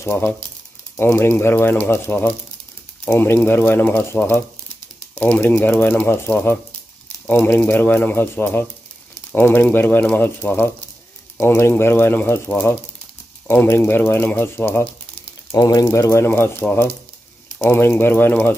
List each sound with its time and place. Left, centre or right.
0.0 s speech: left
15.5 s speech: left
15.8 s speech: left